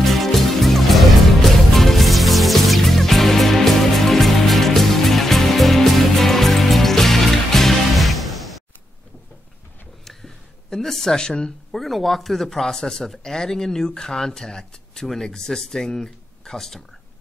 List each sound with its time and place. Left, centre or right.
0.0 s music: centre
10.0 s a sound: centre
11.7 s speech: centre